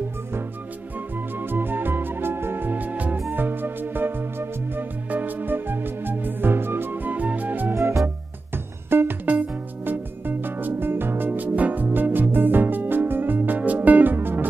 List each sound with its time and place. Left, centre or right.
1.4 s music: right
3.3 s music: right
7.7 s music: right
8.9 s music: right
9.3 s music: right